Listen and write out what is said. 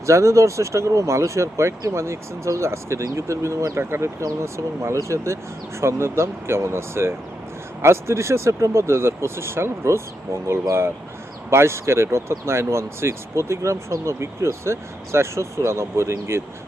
জানিয়ে দেওয়ার চেষ্টা করবো মালয়েশিয়ার কয়েকটি মানি এক্সচেঞ্জ হাউসে আজকে রিঙ্গিতের বিনিময়ে টাকা রেট কেমন আছে এবং মালয়েশিয়াতে স্বর্ণের দাম কেমন আছে। আজ 30শে সেপ্টেম্বর 2025 সাল, রোজ মঙ্গলবার। 22 ক্যারেট অর্থাৎ 916 প্রতি গ্রাম স্বর্ণ বিক্রি হচ্ছে 494 রিঙ্গিত।